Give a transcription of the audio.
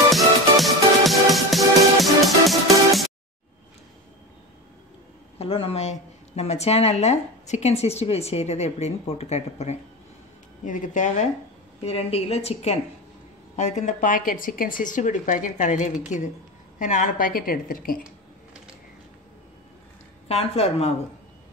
Hello, நம்ம சேனலில் chicken 65 செய்கிறது எப்படின்னு போட்டு காட்ட போகிறேன். இதுக்கு தேவை இது 2 கிலோ சிக்கன். அதுக்கு இந்த packet chicken 65 packet கடையிலே விற்கிது. நான் 4 பாக்கெட் எடுத்திருக்கேன். கார்ன்ஃப்ளவர் மாவு.